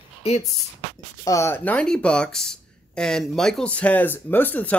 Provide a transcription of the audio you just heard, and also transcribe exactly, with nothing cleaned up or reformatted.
It's uh, ninety bucks, and Michael's has, most of the time,